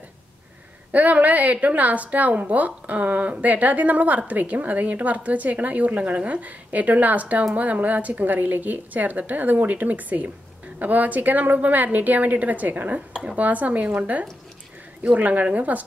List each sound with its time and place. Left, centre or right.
0.9 s a woman's voice: right
13.1 s a woman's voice: right